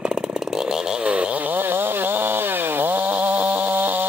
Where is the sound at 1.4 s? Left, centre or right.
Right.